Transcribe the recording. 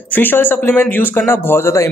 Fish oil supplement use करना बहुत ज़्यादा।